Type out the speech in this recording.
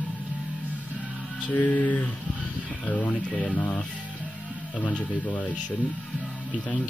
To, ironically enough, a bunch of people I shouldn't be thanking.